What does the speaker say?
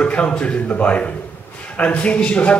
Recounted in the Bible, and things you have.